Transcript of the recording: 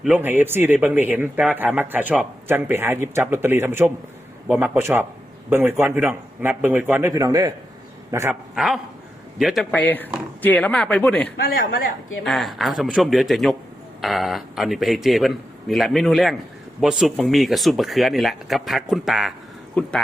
ลงให้ FC ได้เบิ่งได้เห็น แต่ว่าถ้ามักถ้าชอบจังไปหาหยิบจับลอตเตอรี่ท่านผู้ชมบ่มักบ่ชอบเบิ่งไว้ก่อนพี่น้องนับเบิ่งไว้ก่อนเด้อพี่น้องเด้อนะครับเอาเดี๋ยวจะไปเจแล้วมาไปบุญนี่ มาแล้วมาแล้วเจมา เอาท่านผู้ชมเดี๋ยวจะยกเอานี่ไปให้เจเพิ่นนี่แหละเมนูแรงบ่ซุปบังมีกับซุปบะเขือนี่แหละกับผักคุณตา คุณตา